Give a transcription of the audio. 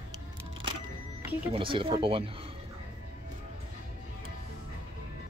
Can you want to see the purple one?